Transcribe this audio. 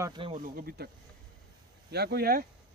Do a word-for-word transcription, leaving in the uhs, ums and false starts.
काट रहे हैं वो लोग अभी तक। या कोई है?